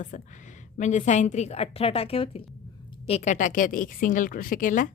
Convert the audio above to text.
असं म्हणजे सायंत्रिक 18 टाके होतील. एका टाक्यात एक सिंगल क्रोशे केला.